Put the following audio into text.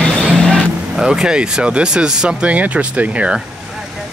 Okay, so this is something interesting here.